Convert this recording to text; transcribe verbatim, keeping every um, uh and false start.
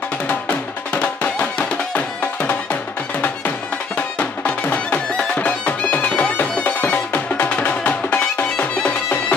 (no speech)